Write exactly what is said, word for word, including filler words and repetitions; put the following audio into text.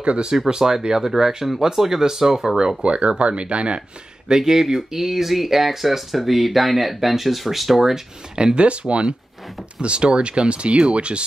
Of the Superslide the other direction. Let's look at this sofa real quick, or pardon me, dinette. They gave you easy access to the dinette benches for storage, and this one, the storage comes to you, which is